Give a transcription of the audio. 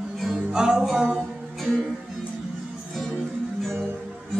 Oh, oh.